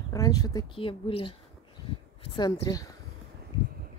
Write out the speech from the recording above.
Раньше такие были в центре.